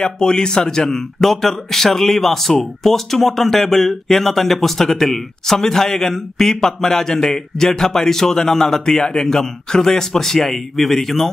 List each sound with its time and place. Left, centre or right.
0.0 s speech: left